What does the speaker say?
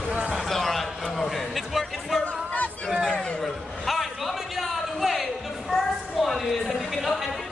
It's all right. I'm okay. It's worth it. It was definitely worth it. All right, so I'm gonna get out of the way. The first one is, I think.